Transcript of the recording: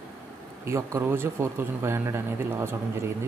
ఈ ఒక్క రోజు 4500 అనేది లాస్ అవడం జరిగింది.